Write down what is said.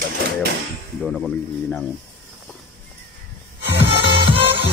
Doon ako naghihinang.